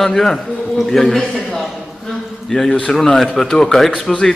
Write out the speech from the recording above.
Jā. Ja jūs runājat par to, ka ekspozīcija.